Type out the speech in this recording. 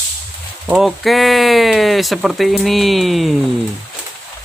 Oke, seperti ini.